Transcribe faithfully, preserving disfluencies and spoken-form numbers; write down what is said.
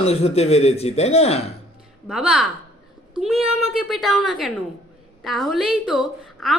মানুষ হতে পেরেছি, তাই না? বাবা, তুমি আমাকে পেটাও না কেন? তাহলেই তো।